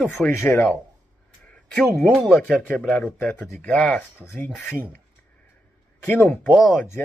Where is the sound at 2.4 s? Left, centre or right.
Centre.